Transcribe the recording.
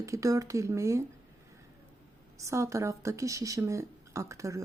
4 ilmeği sağ taraftaki şişime aktarıyorum.